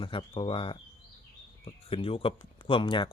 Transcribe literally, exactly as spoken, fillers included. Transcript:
นะครับ เพราะว่า ขึ้นอยู่กับความยาก